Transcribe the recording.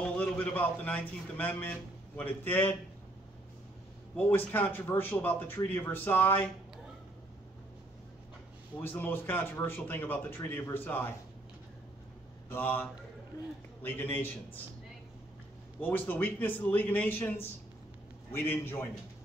A little bit about the 19th Amendment, what it did, what was controversial about the Treaty of Versailles. What was the most controversial thing about the Treaty of Versailles? The League of Nations. What was the weakness of the League of Nations? We didn't join it.